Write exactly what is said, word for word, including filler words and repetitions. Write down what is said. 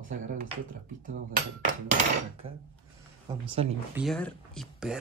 Vamos a agarrar nuestro trapito, vamos a dejar la cochinita por acá. Vamos a limpiar y